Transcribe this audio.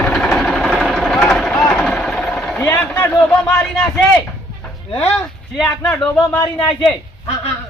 શેકના ડોબો મારી નાખે. હે? શેકના ડોબો મારી નાખે.